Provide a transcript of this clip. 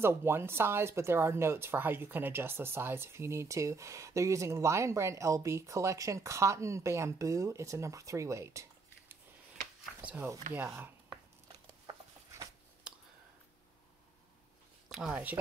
A one size, but there are notes for how you can adjust the size if you need to. They're using Lion Brand LB Collection Cotton Bamboo. It's a number 3 weight. So, yeah. All right, she